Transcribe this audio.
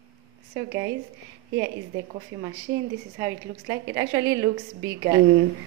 So guys, here is the coffee machine. This is how it looks like. It actually looks bigger in